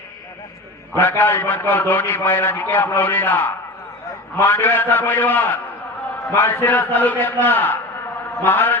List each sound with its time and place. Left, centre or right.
0.9 s a man's voice: left